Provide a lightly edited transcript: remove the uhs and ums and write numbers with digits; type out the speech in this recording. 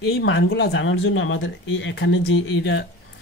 এই মানগুলো জানার জন্য আমাদের এই এখানে যে এইটা।